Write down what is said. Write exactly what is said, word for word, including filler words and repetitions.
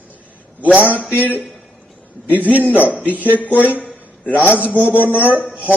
গুৱাহাটীৰ বিভিন্ন, বিশেষকৈ ৰাজভৱনৰ।